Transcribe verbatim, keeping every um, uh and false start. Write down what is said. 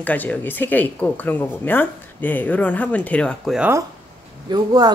까지 여기 새겨 있고 그런 거 보면 네, 요런 화분 데려왔고요. 요거하고.